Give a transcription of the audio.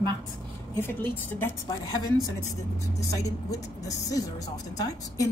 Mat. If it leads to death by the heavens, and it's decided with the scissors oftentimes. In